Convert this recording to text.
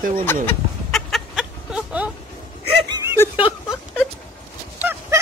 বললো।